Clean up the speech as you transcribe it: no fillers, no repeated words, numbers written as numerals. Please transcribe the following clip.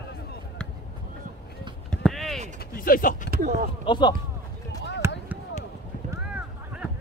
있어 있어. 없어.